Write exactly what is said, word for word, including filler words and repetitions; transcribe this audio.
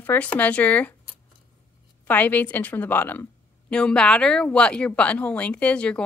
First measure five eighths inch from the bottom. No matter what your buttonhole length is, you're going